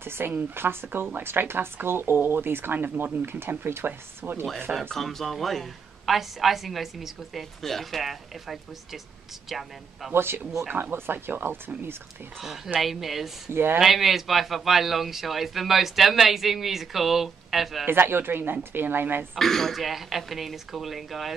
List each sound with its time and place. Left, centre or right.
0.0 s speech: right
4.9 s a woman's voice: centre
10.1 s speech: right
12.4 s a woman's voice: centre
13.5 s speech: right
13.7 s a woman's voice: centre
17.8 s speech: right
19.3 s a woman's voice: centre